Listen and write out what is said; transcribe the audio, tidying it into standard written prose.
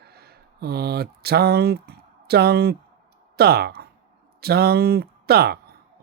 장, 짱, 따, 장, 따.